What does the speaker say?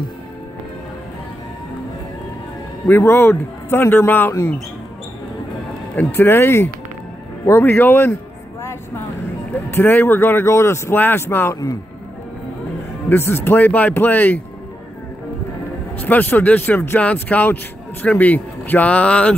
We rode Thunder Mountain. And today, where are we going? Splash Mountain. Today we're going to go to Splash Mountain. This is play-by-play special edition of John's Couch. It's going to be John's.